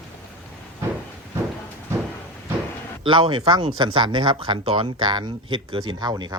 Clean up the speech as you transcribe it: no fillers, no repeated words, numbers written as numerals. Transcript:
เล่าให้ฟังสั้นๆนะครับขั้นตอนการเฮ็ดเกลือสินเธาว์นี่ครับ